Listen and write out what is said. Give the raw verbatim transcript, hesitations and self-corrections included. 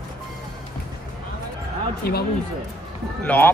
Hey, Babu.